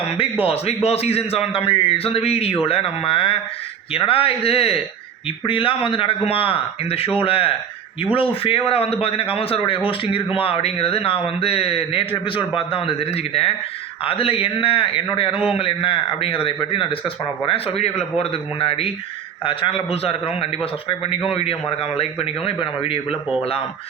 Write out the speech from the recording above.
Bigg Boss season 7 Tamil. So இந்த வீடியோவில் நம்ம என்னடா இது இப்படிலாம் வந்து நடக்குமா இந்த ஷோவில், இவ்வளோ ஃபேவராக வந்து பார்த்தீங்கன்னா கமல் சாருடைய ஹோஸ்டிங் இருக்குமா அப்படிங்கிறது நான் வந்து நேற்று எபிசோட் பார்த்து தான் வந்து தெரிஞ்சுக்கிட்டேன். அதில் என்ன என்னுடைய அனுபவங்கள் என்ன அப்படிங்கிறதை பற்றி நான் டிஸ்கஸ் பண்ண போகிறேன். ஸோ வீடியோக்குள்ளே போகிறதுக்கு முன்னாடி சேனலில் புதுசாக இருக்கிறவங்க கண்டிப்பாக சப்ஸ்கிரைப் பண்ணிக்கோங்க, வீடியோ மறக்காமல் லைக் பண்ணிக்கோங்க. இப்போ நம்ம வீடியோக்குள்ளே போகலாம்.